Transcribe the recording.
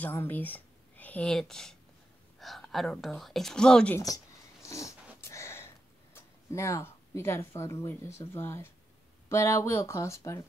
Zombies, hits, I don't know, explosions. Now, we gotta find a way to survive. But I will call Spider.